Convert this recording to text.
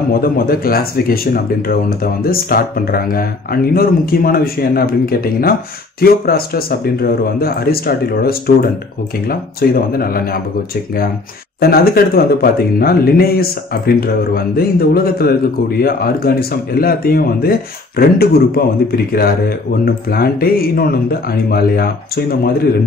மொத கிளாசிஃபிகேஷன் அப்படின்ற ஒன்றத்தை வந்து ஸ்டார்ட் பண்ணுறாங்க. அண்ட் இன்னொரு முக்கியமான விஷயம் என்ன அப்படின்னு கேட்டிங்கன்னா, தியோபிராஸ்டஸ் அப்படின்றவர் வந்து அரிஸ்டாட்டிலோட ஸ்டூடெண்ட். ஓகேங்களா? ஸோ இதை வந்து நல்லா ஞாபகம் வச்சுக்கோங்க. தென் அதுக்கடுத்து வந்து பார்த்தீங்கன்னா லினேயஸ் அப்படின்றவர் வந்து இந்த உலகத்தில் இருக்கக்கூடிய ஆர்கானிசம் எல்லாத்தையும் வந்து ரெண்டு குரூப்பாக வந்து பிரிக்கிறாரு. ஒன்று பிளான்ட்டே, இன்னொன்று வந்து அனிமாலியா. ஸோ இந்த மாதிரி ரெண்டு